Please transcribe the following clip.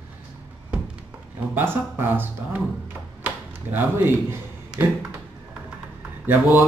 É um passo a passo, tá, mano? Grava aí. Já vou logo.